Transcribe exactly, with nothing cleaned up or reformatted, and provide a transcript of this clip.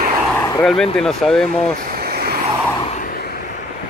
Realmente no sabemos.